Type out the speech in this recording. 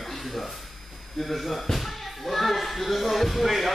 Сюда. Ты должна ладошку, ты должна ладошку.